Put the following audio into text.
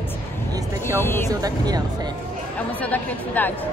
Esse daqui é o Museu da Criança, é. É o Museu da Criatividade.